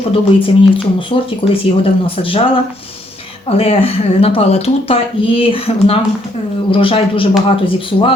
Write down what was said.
Подобається мені в цьому сорті, колись я його давно саджала, але напала тута і нам урожай дуже багато зіпсувала.